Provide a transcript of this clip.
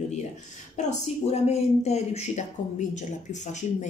Dire, però sicuramente riuscite a convincerla più facilmente.